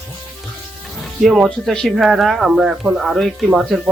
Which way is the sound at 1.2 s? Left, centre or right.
Centre.